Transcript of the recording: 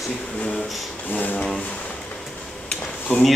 Всіх комірок.